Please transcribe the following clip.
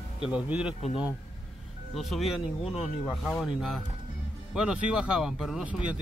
Que los vidrios pues no subía ninguno, ni bajaba ni nada. Bueno, sí bajaban, pero no subían.